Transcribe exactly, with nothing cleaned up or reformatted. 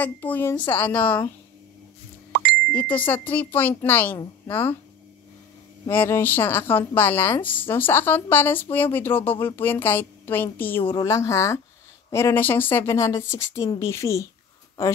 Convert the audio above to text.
Po yun sa ano, dito sa three point nine, no? Meron siyang account balance. So, sa account balance po yan, withdrawable po yan kahit twenty euro lang ha. Meron na siyang seven hundred sixteen B F I or